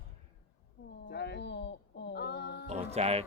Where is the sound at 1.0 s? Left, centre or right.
Left.